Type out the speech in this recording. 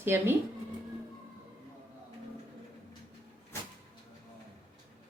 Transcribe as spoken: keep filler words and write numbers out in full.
আমি।